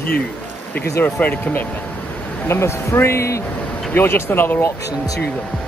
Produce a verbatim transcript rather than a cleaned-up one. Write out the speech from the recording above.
You because they're afraid of commitment. Number three, you're just another option to them.